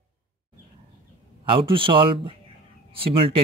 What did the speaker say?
How to solve simultaneous.